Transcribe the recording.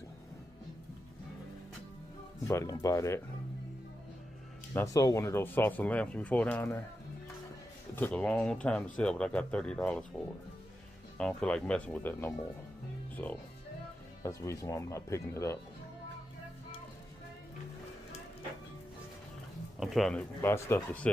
Nobody gonna buy that. Now, I sold one of those saucer lamps before down there. It took a long time to sell, but I got $30 for it. I don't feel like messing with that no more. So that's the reason why I'm not picking it up. I'm trying to buy stuff to sell.